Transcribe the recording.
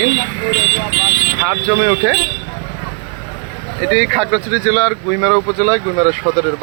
হাট জমে ওঠে। এটি খাগড়াছড়ি জেলার গুইমারা উপজেলায় গুইমারা সদরের।